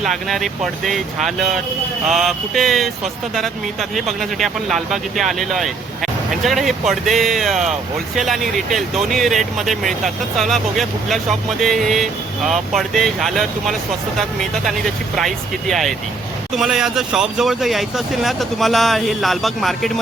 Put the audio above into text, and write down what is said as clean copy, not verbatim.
लागणारे पडदे, झालर कुठे स्वस्त दरात मिळतात हे बघण्यासाठी आपण लालबाग इथे आलेलो आहे. यांच्याकडे हे पडदे होलसेल आणि रिटेल दोन्ही रेटमध्ये मिळतात. तर चला बघूया कुठल्या शॉपमध्ये हे पडदे, झालर तुम्हाला स्वस्त दरात मिळतात आणि त्याची प्राईस किती आहे ती. तुम्हाला या जर शॉपजवळ जर यायचं असेल ना, तर तुम्हाला हे लालबाग मार्केटमध्ये.